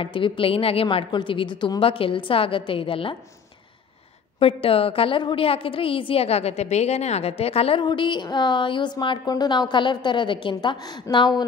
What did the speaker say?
ಮಾಡ್ತೀವಿ, ಪ್ಲೈನಾಗೆ ಮಾಡ್ಕೊಳ್ತೀವಿ. ಇದು ತುಂಬ ಕೆಲಸ ಆಗುತ್ತೆ ಇದೆಲ್ಲ. ಬಟ್ ಕಲರ್ ಹುಡಿ ಹಾಕಿದರೆ ಈಸಿಯಾಗಿ ಆಗುತ್ತೆ, ಬೇಗನೆ ಆಗುತ್ತೆ. ಕಲರ್ ಹುಡಿ ಯೂಸ್ ಮಾಡಿಕೊಂಡು ನಾವು ಕಲರ್ ತರೋದಕ್ಕಿಂತ ನಾವು.